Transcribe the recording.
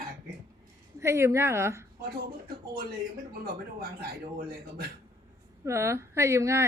าก ให้ยืมยากเหรอ พอโทรปุ๊บโอนเลยยังไม่มันบอกไม่ต้องวางสายโดนเลยเขาแบบ เหรอ ให้ยืมง่าย